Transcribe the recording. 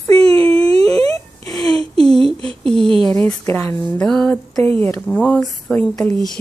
Sí. Y eres grandote y hermoso, inteligente.